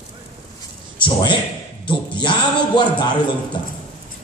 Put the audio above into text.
Cioè, dobbiamo guardare lontano.